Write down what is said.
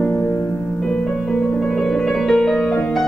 (no speech)